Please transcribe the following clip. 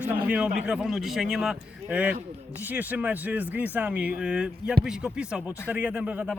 Tam mówimy o mikrofonu, dzisiaj nie ma. Dzisiejszy mecz z Greensami, jak byś go pisał, bo 4-1 by wydawało.